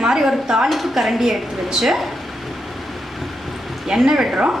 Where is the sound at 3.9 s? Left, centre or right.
Centre.